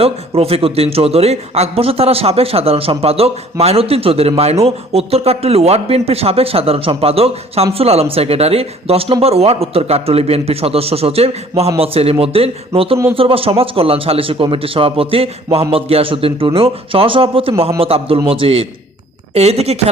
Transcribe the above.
রফিক উদ্দিন চৌধুরী, আকবরশাহ থানার সাবেক সাধারণ সম্পাদক মাইনুদ্দিন চৌধুরী মাইনু, উত্তর কাট্টলী ওয়ার্ড বিএনপির সাবেক সাধারণ সম্পাদক শামসুল আলম সেক্রেটারি, 10 নম্বর ওয়ার্ড উত্তর কাট্টলী বিএনপির সদস্য সচিব মোহাম্মদ সেলিম উদ্দিন, নতুন মনসুরাবাদ সমাজ কল্যাণ সালিসি কমিটির সভাপতি মোহাম্মদ গিয়াসউদ্দিন টুনু, সহসভাপতি মোহাম্মদ আব্দুল মজিদ। এইদিকে।